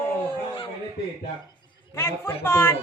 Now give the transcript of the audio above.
ข้ามไปได้เตะจาก แข่งฟุตบอล